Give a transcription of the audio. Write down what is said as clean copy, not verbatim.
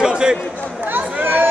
Scotty.